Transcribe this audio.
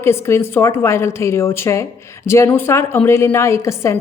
Screenshot viral થઈ રહ્યો છે, જે અનુસાર અમરેલીના એક.